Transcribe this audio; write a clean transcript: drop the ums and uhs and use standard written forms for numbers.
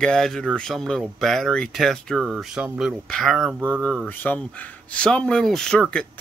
Gadget or some little battery tester or some little power inverter or some little circuit.